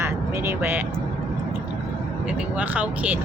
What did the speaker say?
ไม่ได้แวะ หมายถึงว่าเข้าเขต